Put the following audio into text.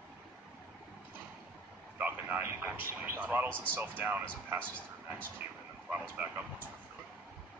Falcon 9 actually throttles itself down as it passes through max Q and then throttles back up once we're through it.